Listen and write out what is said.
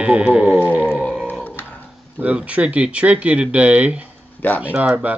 A little tricky, tricky today. Got me. Sorry about